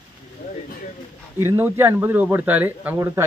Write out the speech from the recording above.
250 രൂപ കൊടുത്താൽ നമുക്കിവിടെ.